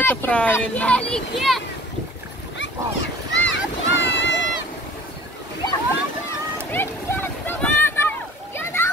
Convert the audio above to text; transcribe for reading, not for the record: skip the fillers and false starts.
Это правильно.